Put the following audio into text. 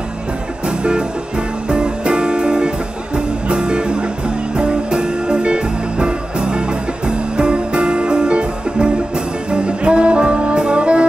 (no speech)